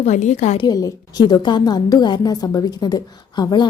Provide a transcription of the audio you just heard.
വലിയ കാര്യമല്ലേ? ഇതൊക്കെ ആ നന്ദു കാരണമാണ് സംഭവിക്കുന്നത്. അവളാ.